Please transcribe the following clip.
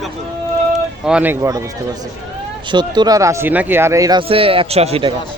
অনেক বড়, বুঝতে পারছি। 70 আর 80 নাকি? আর এটা হচ্ছে 180 টাকা।